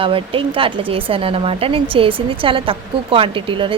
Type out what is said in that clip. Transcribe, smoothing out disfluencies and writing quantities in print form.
కాబట్టి ఇంకా అట్లా చేశాను అనమాట. నేను చేసింది చాలా తక్కువ క్వాంటిటీలోనే.